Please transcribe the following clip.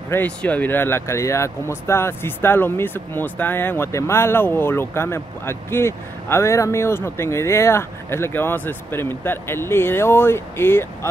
Precio, a ver la calidad, cómo está, si está lo mismo como está allá en Guatemala o lo cambian aquí. A ver, amigos, no tengo idea. Es lo que vamos a experimentar el día de hoy y